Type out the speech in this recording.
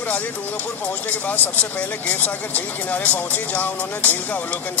राजे डूंगरपुर पहुंचने के बाद सबसे पहले गेपसागर झील किनारे पहुंची, जहां उन्होंने झील का अवलोकन।